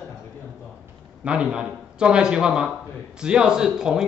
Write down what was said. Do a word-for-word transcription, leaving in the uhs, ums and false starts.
在哪个地方？哪里哪里？状态切换吗？对。只要是同一。